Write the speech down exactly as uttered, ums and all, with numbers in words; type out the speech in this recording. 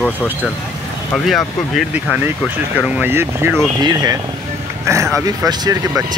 Hostel. अभी आपको भीड़ दिखाने की कोशिश करूँगा। ये भीड़ वो भीड़ है, अभी फर्स्ट ईयर के बच्चे।